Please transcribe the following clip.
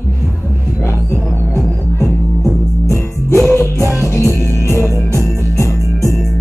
Rastafari. Great.